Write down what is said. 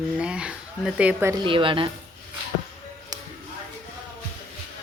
പിന്നെ ഇന്ന് തേപ്പേര് ലീവാണ്.